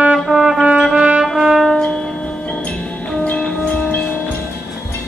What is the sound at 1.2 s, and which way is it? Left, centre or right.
Music, centre.